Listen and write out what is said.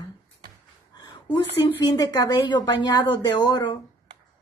Un sinfín de cabellos bañados de oro.